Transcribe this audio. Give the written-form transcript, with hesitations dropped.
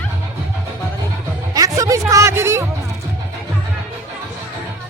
100 piece খাওয়া দিদি।